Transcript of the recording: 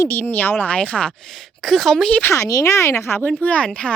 ดินเหนียวหลายค่ะ คือเขาไม่ให้ผ่านง่ายๆนะคะ เพื่อนๆถ้า